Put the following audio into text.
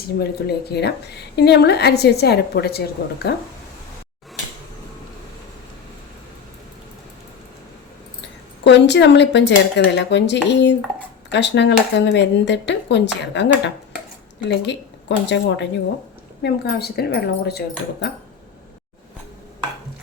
വെളുത്തുള്ളിയൊക്കെ ഇടാം. ഇനി നമ്മൾ അരച്ച് വെച്ച അരപ്പൂടെ ചേർത്ത് കൊടുക്കാം. കൊഞ്ച് നമ്മളിപ്പം ചേർക്കുന്നില്ല. കൊഞ്ച് ഈ കഷ്ണങ്ങളൊക്കെ ഒന്ന് വെന്തിട്ട് കൊഞ്ച് ചേർക്കാം കേട്ടോ. ഇല്ലെങ്കിൽ കൊഞ്ചം ഉടഞ്ഞു പോകും. നമുക്ക് ആവശ്യത്തിന് വെള്ളം കൂടെ ചേർത്ത് കൊടുക്കാം.